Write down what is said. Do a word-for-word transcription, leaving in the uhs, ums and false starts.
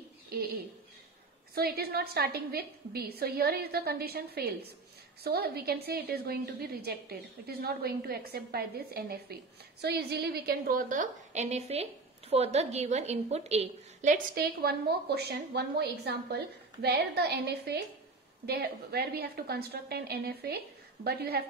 A A. So it is not starting with B. So here is the condition fails. So we can say it is going to be rejected. It is not going to accept by this N F A. So easily we can draw the N F A for the given input A. Let's take one more question, one more example where the N F A, they, where we have to construct an N F A, but you have